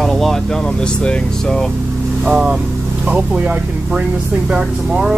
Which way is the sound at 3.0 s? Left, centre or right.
Right.